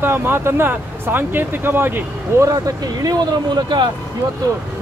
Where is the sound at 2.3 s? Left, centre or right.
Right.